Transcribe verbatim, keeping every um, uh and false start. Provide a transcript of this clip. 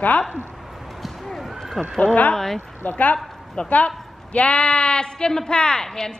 Up. Good Look up. boy. Look up. Look up. Yes. Give him a pat. Hands.